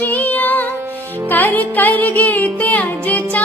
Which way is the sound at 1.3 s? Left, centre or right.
Left.